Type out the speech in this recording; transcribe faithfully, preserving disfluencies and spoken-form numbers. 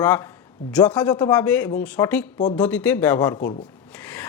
যথাযথভাবে এবং সঠিক পদ্ধতিতে ব্যবহার করব।